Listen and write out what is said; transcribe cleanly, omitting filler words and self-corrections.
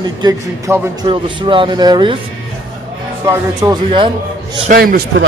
Any gigs in Coventry or the surrounding areas? Starting towards the end. Shameless promotion.